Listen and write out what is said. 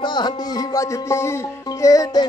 دی وجدی، ایہدے۔